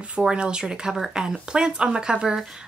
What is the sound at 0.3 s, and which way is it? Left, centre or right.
A woman's voice, centre.